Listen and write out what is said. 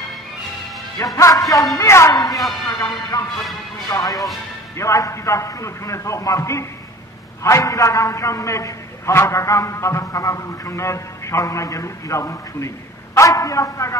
Եւ դարձեալ միայն միասնականութեամբ փրկութիւն կայ հայոց, եւ այս գիտակցութիւնը չունեցող մարդիկ հայ իրականութեան մէջ քաղաքական պատասխանատուութիւններ շարունակելու իրաւունք չունին։ Այս միասնական։